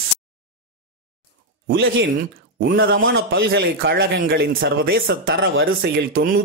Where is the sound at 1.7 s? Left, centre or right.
Right.